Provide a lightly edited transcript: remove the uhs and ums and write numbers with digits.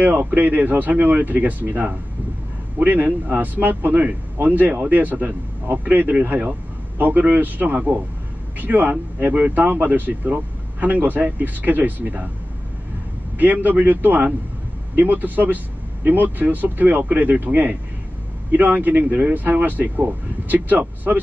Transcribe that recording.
업그레이드에서 설명을 드리겠습니다. 우리는 스마트폰을 언제 어디에서든 업그레이드를 하여 버그를 수정하고 필요한 앱을 다운받을 수 있도록 하는 것에 익숙해져 있습니다. BMW 또한 remote 소프트웨어 업그레이드를 통해 이러한 기능들을 사용할 수 있고 직접 서비스